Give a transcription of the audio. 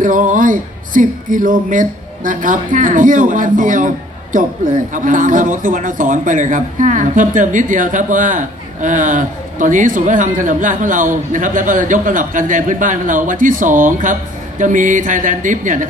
110 กิโลเมตรนะครับเที่ยววันเดียวจบเลย ครับตามถนนสุวรรณสอนไปเลยครับ เพิ่มเติมนิดเดียวครับว่า ตอนนี้ศูนย์วัฒนธรรมเฉลิมราชของเรานะครับแล้วก็ยกระดับการแสดงพื้นบ้านของเราวันที่2ครับจะมี Thailand Drift เนี่ย